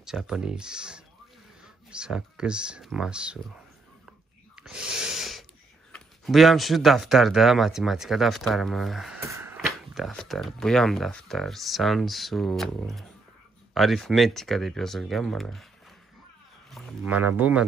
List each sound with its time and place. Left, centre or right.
0.0 s speech: centre
4.6 s snort: centre
5.9 s speech: centre
16.7 s speech: centre